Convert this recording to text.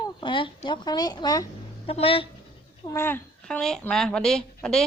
มา ยกข้างนี้ มา ยกมา ยกมา ข้างนี้ มา หวัดดี หวัดดี